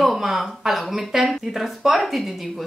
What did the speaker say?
Roma. Allora, come tempi di trasporti ti dico.